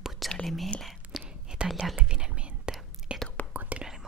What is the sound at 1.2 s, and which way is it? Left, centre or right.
Whispering, centre.